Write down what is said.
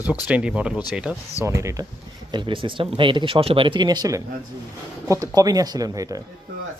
জুক্স 20 model হচ্ছে এটা, সনির এটা এলপিডি সিস্টেম। ভাই, এটা কি সরাসরি বাইরে থেকে নিয়ে আসছিলেন? কবে নিয়ে আসছিলেন ভাই এটা?